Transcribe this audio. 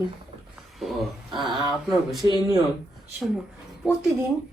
ও, আপনার সেই নিয়ম। শোনো, প্রতিদিন।